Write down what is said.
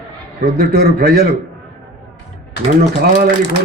ప్రొద్దుటూరు ప్రజలు నన్ను కావాలని.